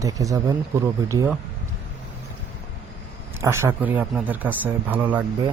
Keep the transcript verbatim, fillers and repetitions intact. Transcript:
দেখে যাবেন পুরো ভিডিও। আশা করি আপনাদের কাছে ভালো লাগবে।